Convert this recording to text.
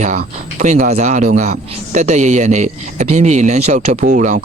ဟာဖွင့်ကာစားတုန်းကတက်တက်ရရက်နဲ့အပြင်းပြေလမ်းလျှောက်ထွက်ဖို့တောင်။